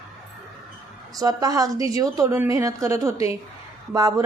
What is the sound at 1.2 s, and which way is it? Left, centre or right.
A woman's voice, centre.